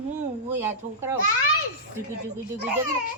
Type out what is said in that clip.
હું હોય આ છોકરાઓ. જુગુ જુગુ જુગુ જુગુ.